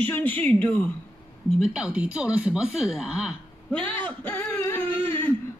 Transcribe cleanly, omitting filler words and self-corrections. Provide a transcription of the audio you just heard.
生气的。你们到底做了什么事啊？